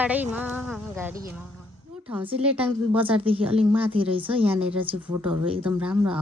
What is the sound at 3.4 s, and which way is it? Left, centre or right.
Speech, centre.